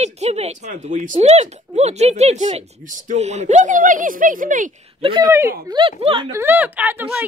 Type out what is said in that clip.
To it. Time, the way you speak. Look what you did to it. You still want to Look at the way you speak to me. Look at the way. Look at the way.